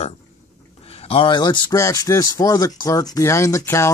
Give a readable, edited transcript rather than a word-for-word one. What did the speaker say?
All right, let's scratch this for the clerk behind the counter.